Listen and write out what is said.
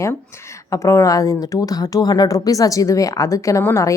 அப்புறம் அது இந்த 200 ருபீஸ் ஆச்சு இதுவே. அதுக்கு என்னமோ நிறைய.